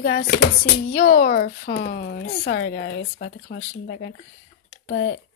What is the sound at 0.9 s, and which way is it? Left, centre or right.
A woman's voice, left.